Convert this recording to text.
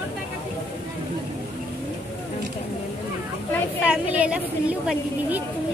ನಮ್ಮ ಫ್ಯಾಮಿಲಿ ಎಲ್ಲ ಫುಲ್ಲು ಬಂದಿದ್ದೀವಿ.